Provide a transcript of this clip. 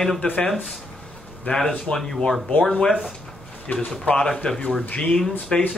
Of defense. That is one you are born with. It is a product of your genes, basically.